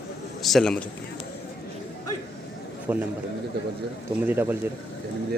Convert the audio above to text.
Cell number చెప్పండి, phone number. 900. 900. 8.